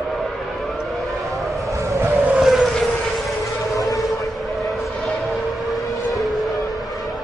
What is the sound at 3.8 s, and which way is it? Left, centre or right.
Vehicle, left.